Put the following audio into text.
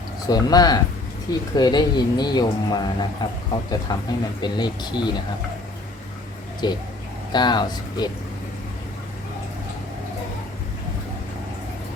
ส่วนมากที่เคยได้ยินนิยมมานะครับ เขาจะทำให้มันเป็นเลขคี่นะครับ 7 9 11